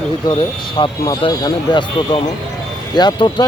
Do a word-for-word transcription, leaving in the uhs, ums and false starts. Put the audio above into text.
ভিতরে সাত মাথা এখানে ব্যস্ততম এতটা।